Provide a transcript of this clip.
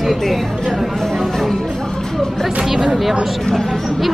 Красивый хлебушек. И